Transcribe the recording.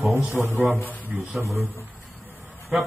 ของส่วนรวมอยู่เสมอ ครับ